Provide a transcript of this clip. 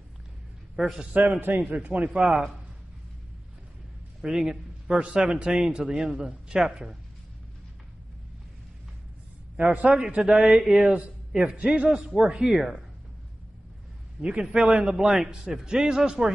Verses 17 through 25. Reading it, verse 17 to the end of the chapter. Our subject today is, if Jesus were here. You can fill in the blanks. If Jesus were